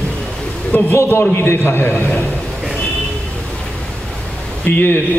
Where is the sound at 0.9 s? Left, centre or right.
Left.